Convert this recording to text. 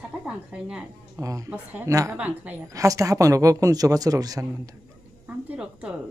Sakai ang khlainai. Oh. Bo saya na bang khlaiya. Haste hapang rogo kunu chubachu rok san manta? Amtwi rok to.